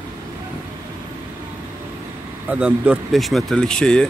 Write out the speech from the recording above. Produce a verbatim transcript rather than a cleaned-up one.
Adam dört beş metrelik şeyi.